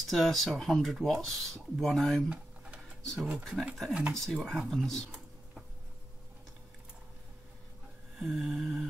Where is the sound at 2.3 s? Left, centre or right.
Centre.